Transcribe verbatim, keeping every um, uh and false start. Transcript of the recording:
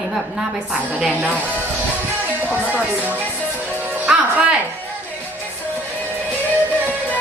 แบบหน้าไปสายแสดงได้ เขาหน้าตาดีนะ อ้าวไป